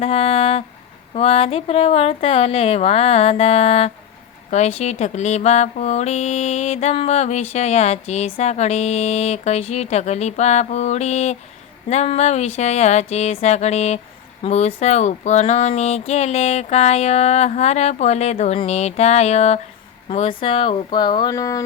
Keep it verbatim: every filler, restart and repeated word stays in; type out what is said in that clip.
वादी प्रवर्तले वादा. कैशी ठकली बापुडी दंभ विषयाची साकडी. कैशी ठकली पापुडी दंभ विषयाची साकडी. भूस उपनोनी केले काय, हरपले दोन्ही ठाय. भूस उपवनून.